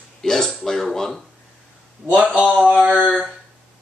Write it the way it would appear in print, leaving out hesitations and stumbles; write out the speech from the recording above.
Yes, player one. What are